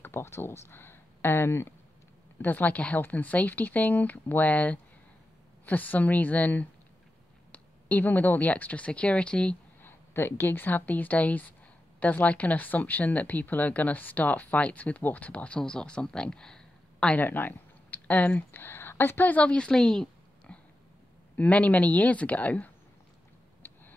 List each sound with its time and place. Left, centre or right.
0.0 s speech: left
2.4 s speech: left
9.8 s speech: left; by 17.2 s centre
17.2 s speech: left